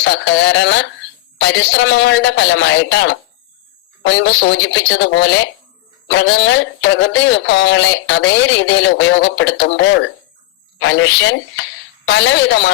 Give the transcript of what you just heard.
സഹകരണ പരിശ്രമങ്ങളുടെ ഫലമായിട്ടാണ്. മുൻപ് സൂചിപ്പിച്ചതുപോലെ മൃഗങ്ങൾ പ്രകൃതി വിഭവങ്ങളെ അതേ രീതിയിൽ ഉപയോഗപ്പെടുത്തുമ്പോൾ മനുഷ്യൻ പലവിധമായ